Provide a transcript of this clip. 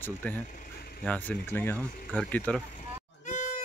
चलते हैं, यहाँ से निकलेंगे हम घर की तरफ।